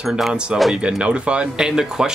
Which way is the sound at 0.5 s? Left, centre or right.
Right.